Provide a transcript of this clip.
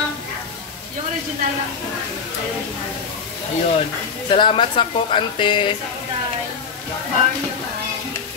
Yung original lang po. Ayun. Salamat sa Coke, ante. Bye.